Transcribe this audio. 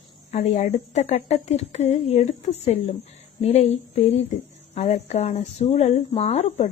அதை அடுத்த கட்டத்திற்கு எடுத்து செல்லும் நிலை பெரிது. அதற்கான சூழல் மாறுபடும்.